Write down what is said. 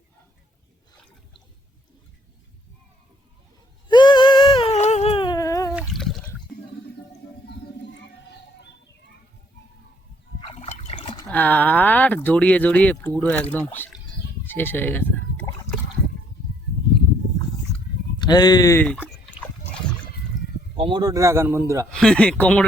আর জড়িয়ে জড়িয়ে পুরো একদম শেষ হয়ে গেছে। এই কমোডো ড্রাগন বন্ধুরা। কোমর।